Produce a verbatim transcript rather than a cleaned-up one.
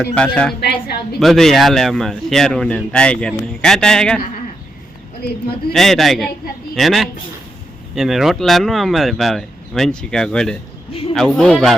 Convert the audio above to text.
પાછા બધું હાલે અમારે શેરું ને ટાઈગર ને. કા ટાઈગર? એ ટાઈગર, હેને એને રોટલા નો અમારે ભાવે, વંશિકા ઘોડે આવું બહુ ભાવે.